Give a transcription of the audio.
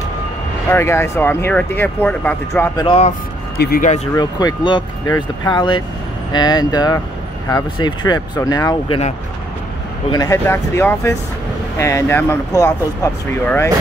All right guys, so I'm here at the airport about to drop it off. Give you guys a real quick look. There's the pallet, and have a safe trip. So now we're going to head back to the office, and I'm going to pull out those pups for you, all right?